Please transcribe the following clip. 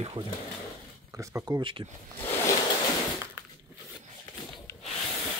Переходим к распаковочке.